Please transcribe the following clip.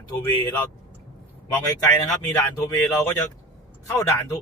โทเวเรา มองไกลๆนะครับ มีด่านโทเวเราก็จะเข้าด่าน